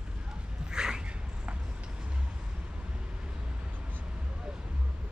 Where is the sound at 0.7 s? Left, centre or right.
Centre.